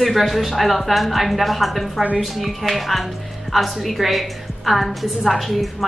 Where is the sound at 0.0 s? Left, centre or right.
Centre.